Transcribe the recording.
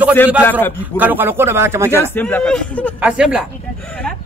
I b'a sɔrɔ kalo kalo ko dɔ b'a cɛmancɛ la. I ka sen bila ka b'i bolo. A sen bila.